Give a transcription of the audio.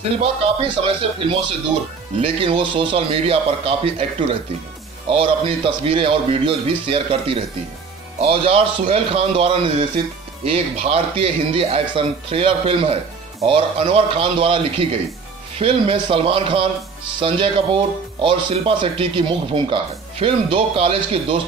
शिल्पा काफी समय से फिल्मों से दूर है, लेकिन वो सोशल मीडिया पर काफी एक्टिव रहती है और अपनी तस्वीरें और वीडियोज भी शेयर करती रहती है। औजार सुहेल खान द्वारा निर्देशित एक भारतीय हिंदी action thriller film है और अनवर खान द्वारा लिखी गई। फिल्म में सलमान खान, संजय कपूर और शिल्पा शेट्टी की मुख्य भूमिका है। फिल्म दो कॉलेज के दोस्तों।